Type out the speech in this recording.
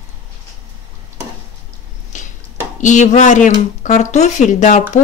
И варим картофель до